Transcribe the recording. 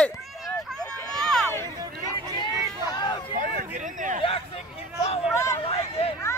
Get in there. Jackson, keep following. I like it.